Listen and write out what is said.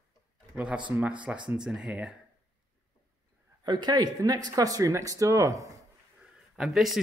We'll have some maths lessons in here. Okay, the next classroom next door. And this is